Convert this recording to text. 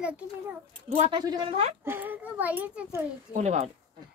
দু হাতটায় শুয়েছে কেন ভাই? ওলে বাবা।